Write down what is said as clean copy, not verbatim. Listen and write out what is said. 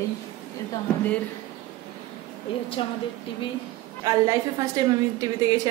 এটা আমাদের, এই হচ্ছে আমাদের টিভি। আর লাইফে ফার্স্ট টাইম আমি টিভিতে গেছি।